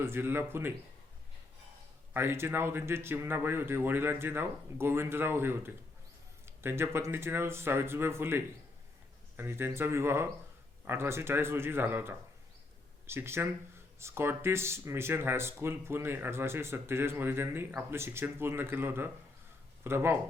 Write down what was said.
जिल्हा पुणे. आईचे नाव त्यांचे चिमणाबाई होते. वडिलांचे नाव गोविंदराव हे होते. त्यांच्या पत्नीचे नाव सावित्रीबाई फुले आणि त्यांचा विवाह 1840 रोजी झाला होता. शिक्षण Scottish mission high school, Pune, 1847मध्ये त्यांनी आपलं शिक्षण पूर्ण केलं होतं. प्रभाव.